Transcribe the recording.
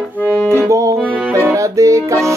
Que bom, terra de.